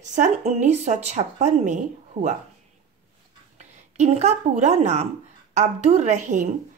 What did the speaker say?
सन 1956 में हुआ। इनका पूरा नाम अब्दुर रहीम।